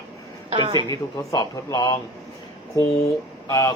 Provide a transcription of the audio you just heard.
เป็นสิ่งที่ถูกทดสอบทดลอง ครู